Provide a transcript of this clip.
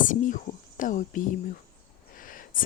Сміху та обіймів.